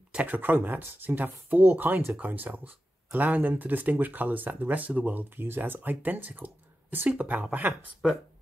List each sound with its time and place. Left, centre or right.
0.1 s speech: right